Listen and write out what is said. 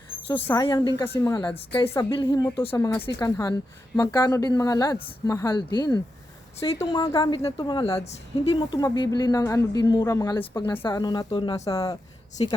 So sayang din kasi, mga lads, kaysa bilhin mo to sa mga second hand, magkano din, mga lads? Mahal din. So itong mga gamit na to, mga lads, hindi mo to mabibili ng ano din mura, mga lads, pag nasa ano na to, nasa second.